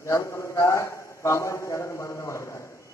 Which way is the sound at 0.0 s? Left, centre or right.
Left.